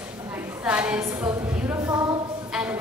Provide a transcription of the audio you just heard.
That is both beautiful and